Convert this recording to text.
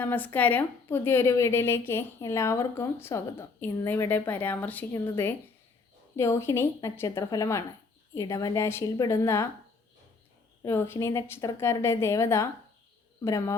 നമസ്കാരം. പുതിയൊരു വീഡിയോയിലേക്ക് എല്ലാവർക്കും സ്വാഗതം. ഇന്നിവിടെ പരാമർശിക്കുന്നത് രോഹിണി നക്ഷത്രഫലമാണ്. ഇടവൻ രാശിയിൽപ്പെടുന്ന രോഹിണി നക്ഷത്രക്കാരുടെ ദേവത.